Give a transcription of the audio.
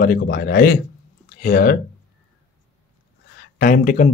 गरेको भएर है। Here time taken.